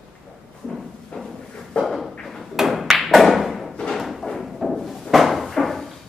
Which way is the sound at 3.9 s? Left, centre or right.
Centre.